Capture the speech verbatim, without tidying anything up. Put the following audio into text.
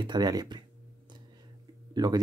Esta de AliExpress. Lo que